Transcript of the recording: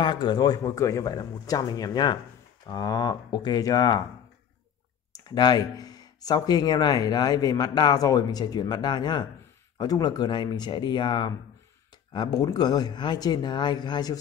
Ba cửa thôi, mỗi cửa như vậy là 100 anh em nhá. Đó, ok chưa? Đây, sau khi anh em này, đấy, về Mazda rồi mình sẽ chuyển Mazda nhá. Nói chung là cửa này mình sẽ đi 4 cửa thôi, hai trên hai hai siêu.